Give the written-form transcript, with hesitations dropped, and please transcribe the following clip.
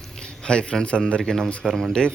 Hi friends, అందరికీ నమస్కారం అండి.